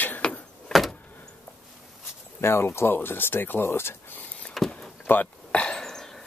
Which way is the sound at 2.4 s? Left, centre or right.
Left.